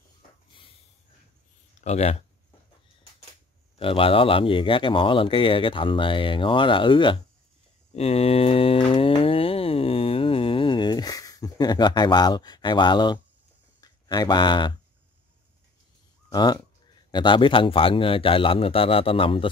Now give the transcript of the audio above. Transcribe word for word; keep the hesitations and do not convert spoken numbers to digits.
Coi kìa. Rồi bà đó làm gì gác cái mỏ lên cái cái thành này ngó ra ứ à. Hai bà luôn, hai bà luôn. Hai bà. Đó. Người ta biết thân phận, trời lạnh người ta ra ta nằm ta.